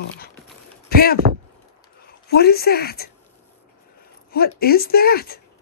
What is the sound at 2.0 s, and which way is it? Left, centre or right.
Speech, left.